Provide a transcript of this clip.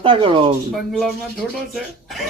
કરો. બંગલામાં થોડો છે.